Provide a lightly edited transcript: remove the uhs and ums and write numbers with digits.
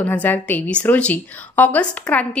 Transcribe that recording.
2023 रोजी ऑगस्ट क्रांती.